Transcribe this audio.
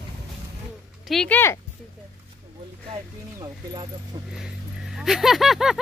ठीक है। बोली चाय पीनी मग पिला दो।